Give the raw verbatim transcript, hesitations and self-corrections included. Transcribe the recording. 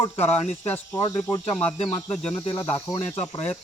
करा आणि त्या स्पॉट रिपोर्टच्या माध्यमातून जनतेला दाखवण्याचा प्रयत्न.